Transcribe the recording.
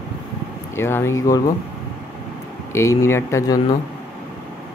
এবার আমি কি করব, এই মিরারটার জন্য।